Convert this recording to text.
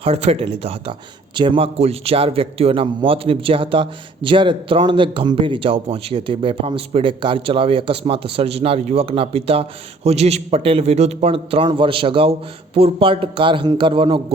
હડફેટે લીધા હતા, જેમાં કુલ ચાર વ્યક્તિઓના મોત નીપજ્યા હતા, જ્યારે ત્રણને ગંભીર ઇજાઓ પહોંચી હતી. બેફામ સ્પીડે કાર ચલાવી અકસ્માત સર્જનાર યુવકના પિતા હુજીશ પટેલ વિરુદ્ધ પણ 3 વર્ષ અગાઉ પૂરપાટ કાર હંકારવાનો